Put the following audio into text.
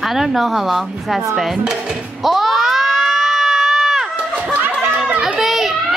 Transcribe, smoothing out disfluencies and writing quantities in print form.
I don't know how long this has been. Oh! I made.